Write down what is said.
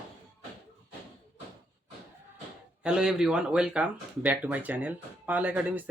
Hello everyone, welcome back to my channel Pal Academy.